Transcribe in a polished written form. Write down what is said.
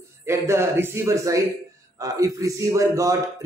At the receiver side, if receiver got